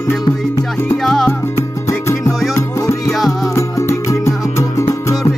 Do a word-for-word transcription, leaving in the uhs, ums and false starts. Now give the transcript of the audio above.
লই চাহিয়া দেখি নয়ন ভরিয়া, দেখি না বন্ধু তোরে।